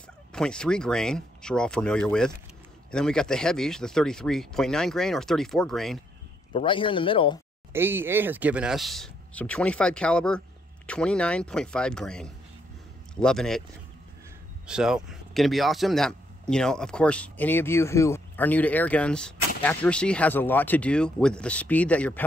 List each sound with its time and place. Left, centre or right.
0.3 s speech: centre
6.5 s speech: centre
7.7 s a man's voice: centre
14.7 s speech: centre